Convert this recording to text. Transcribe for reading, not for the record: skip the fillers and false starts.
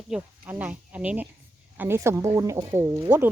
อยู่ อันไหน อันนี้เนี่ย อันนี้สมบูรณ์เนี่ยโอ้โหดู